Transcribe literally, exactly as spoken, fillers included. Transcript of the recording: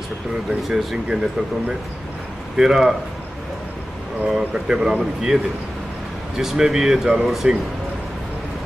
Inspector Jangsher Singh के नेतृत्व में तेरह कट्टे बरामद किए थे, जिसमें भी ये जालोर सिंह।